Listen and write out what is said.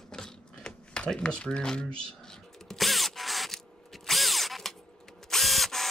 Tighten the screws.